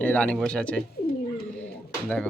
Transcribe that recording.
এই রানী বসে আছে, দেখো।